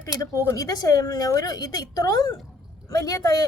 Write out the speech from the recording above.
ഇത് പോകും. ഇത് ഇത്രയും വലിയ തൈ.